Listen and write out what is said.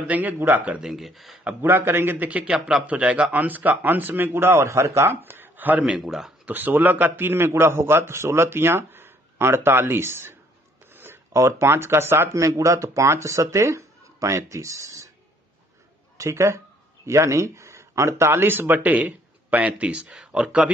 देंगे, गुणा कर देंगे। अब गुणा करेंगे, देखिए क्या प्राप्त हो जाएगा, अंश का अंश में गुणा और हर का हर में गुणा। तो 16 का 3 में गुणा होगा तो 16 तिया 48 और 5 का 7 में गुणा तो 5 सते 35, ठीक है, यानी 48 बटे 35। और कभी।